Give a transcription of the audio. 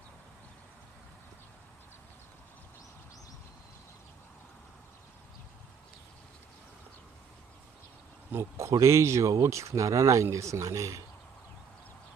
もうこれ以上は大きくならないんですがね。